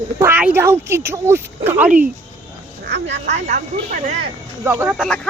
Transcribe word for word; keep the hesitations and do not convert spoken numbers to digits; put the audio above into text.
ভাই দাও কি জোস গাড়ি। আমি আর লাইলাম দূর মানে জগৎ।